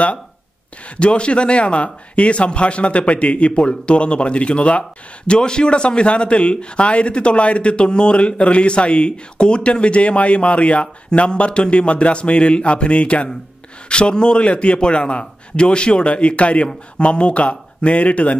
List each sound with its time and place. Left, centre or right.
0.9 s speech: left